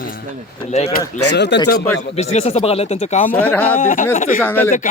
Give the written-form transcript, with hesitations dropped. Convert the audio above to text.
Sir, त्यांचं business असं बघायला त्यांचं काम. सर, हा बिझनेसचं सांगायला. त्यांचं.